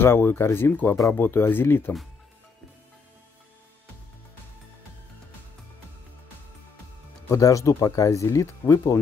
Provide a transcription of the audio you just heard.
Ржавую корзинку обработаю азелитом. Подожду, пока азелит выполнит.